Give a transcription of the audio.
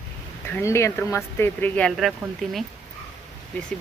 ಥಂಡಿ ಅಂತೂ ಮಸ್ತ್ ಐತ್ರಿ. ಗ್ಯಾಲ್ರಾಗ ಕುಂತೀನಿ ಬಿಸಿ.